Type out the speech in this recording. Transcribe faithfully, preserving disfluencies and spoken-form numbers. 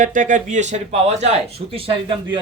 টাকায় বিয়ের শাড়ি পাওয়া যায়? সুতির শাড়ির দাম দুই।